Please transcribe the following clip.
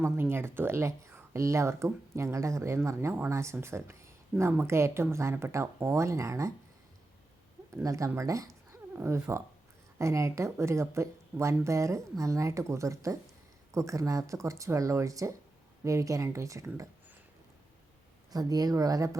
വന്നിങ്ങെടുത്തു അല്ലേ? എല്ലാവർക്കും ഞങ്ങളുടെ ഹൃദയം നിറഞ്ഞ ഓണാശംസകൾ. ഇന്ന് നമുക്ക് ഏറ്റവും പ്രധാനപ്പെട്ട ഓലനാണ് ഇന്നത്തെ നമ്മുടെ വിഭവം. അതിനായിട്ട് ഒരു കപ്പ് വൻപയർ നന്നായിട്ട് കുതിർത്ത് കുക്കറിനകത്ത് കുറച്ച് വെള്ളമൊഴിച്ച് വേവിക്കാനായിട്ട് വെച്ചിട്ടുണ്ട്. സദ്യയിൽ വളരെ.